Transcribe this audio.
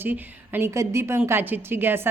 आणि कधी पण काचेची गॅस.